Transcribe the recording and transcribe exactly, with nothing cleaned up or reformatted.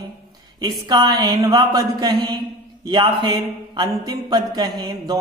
इसका एनवा पद कहें या फिर अंतिम पद कहें, दोनों।